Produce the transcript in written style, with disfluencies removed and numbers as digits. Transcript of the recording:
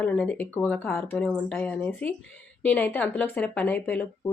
అనేది ఎక్కువగా కారుతూనే ఉంటాయి అనేసి నేనైతే అంతలో ఒకసారి పని అయిపోయేలోపు.